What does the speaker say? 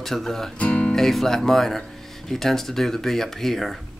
To the A flat minor. He tends to do the B up here.